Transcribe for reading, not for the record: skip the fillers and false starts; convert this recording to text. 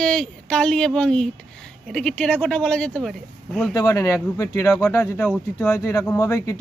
টালি এবং ইট, এটা কি টেরাকোটা বলা যেতে পারে? বলতে পারেন এক রূপের টেরাকোটা, যেটা অতীতে হয়তো এরকমভাবেই কেটে।